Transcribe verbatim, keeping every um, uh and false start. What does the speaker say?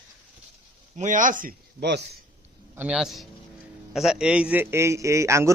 মুই আসি বস, আমি আসি। আচ্ছা, এই যে এই এই আঙ্গুর।